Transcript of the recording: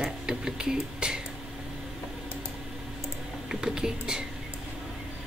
Duplicate, duplicate.